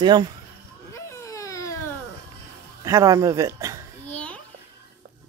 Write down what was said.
See them? No. How do I move it? Yeah.